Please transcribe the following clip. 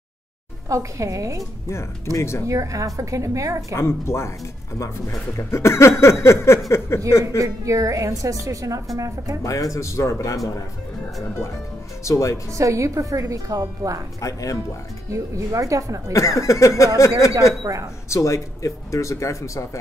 Okay. Yeah, give me an example. You're African American. I'm black. I'm not from Africa. Your ancestors are not from Africa? My ancestors are, but I'm not African American. I'm black. So like. So you prefer to be called black? I am black. You are definitely black. Well, very dark brown. So like, if there's a guy from South